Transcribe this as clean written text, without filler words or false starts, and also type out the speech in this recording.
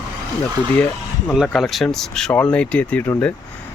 പുതിയ നല്ല collections shawl nightie എത്തിയിട്ടുണ്ട്.